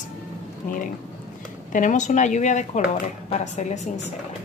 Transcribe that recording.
Miren, tenemos una lluvia de colores, para serles sincera.